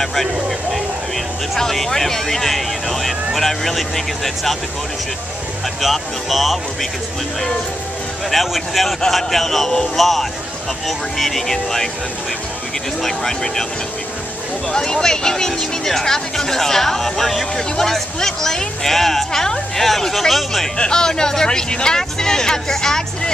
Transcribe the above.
I ride to work every day. I mean, literally every day, you know. And what I really think is that South Dakota should adopt the law where we can split lanes. That would cut down a lot of overheating and like unbelievable. We could just like ride right down the middle. Be perfect. Oh, wait, you mean the traffic on the south? Where you can You want to split lanes in town? Yeah, Are you crazy? absolutely. Oh no, there'd be accident after accident.